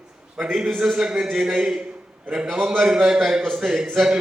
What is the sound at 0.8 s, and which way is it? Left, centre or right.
Speech, centre.